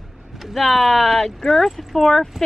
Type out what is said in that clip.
The girth 450.